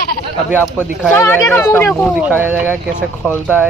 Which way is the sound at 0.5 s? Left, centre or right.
Centre.